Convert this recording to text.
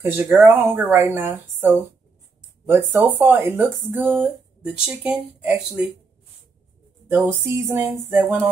Because your girl hungry right now. So, but so far it looks good. The chicken, actually, those seasonings that went on.